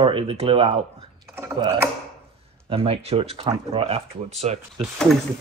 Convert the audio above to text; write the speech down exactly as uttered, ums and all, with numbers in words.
Of the glue out first, and make sure it's clamped right afterwards. So just squeeze the